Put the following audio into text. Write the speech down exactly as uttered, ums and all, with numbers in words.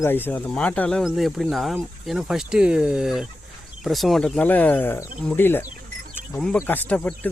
Guys. அந்த மாட்டால் வந்து எப்படின்னா, ஏன்னா ஃபஸ்ட்டு பிரசவம் பண்ணுறதுனால முடியல, ரொம்ப கஷ்டப்பட்டு.